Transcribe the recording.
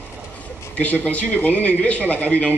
Que se percibe cuando uno ingresa a la cabina.